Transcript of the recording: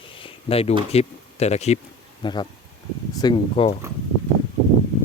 ได้ดูคลิปแต่ละคลิปนะครับ ซึ่งก็